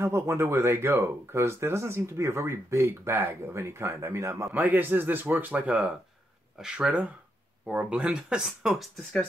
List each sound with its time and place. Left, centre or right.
0.0 s speech: right
4.6 s speech: right
6.6 s speech: centre
8.5 s speech: centre